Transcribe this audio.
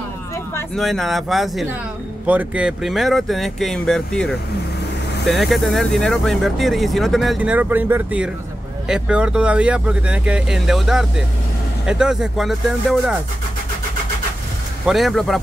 No es nada fácil. No. Porque primero tenés que invertir. Tenés que tener dinero para invertir. Y si no tenés el dinero para invertir, es peor todavía porque tenés que endeudarte. Entonces, cuando te endeudas, por ejemplo, para